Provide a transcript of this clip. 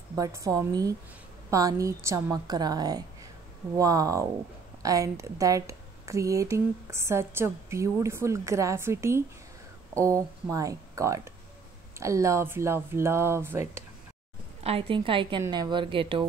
But for me, pani chamak raha hai. Wow. And that creating such a beautiful graffiti. Oh my god. I love, love, love it. I think I can never get over.